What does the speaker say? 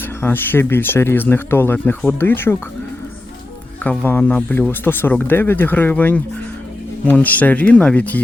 А ще більше різних туалетних водичок. Кавана Блю 149 гривень. Моншері навіть є.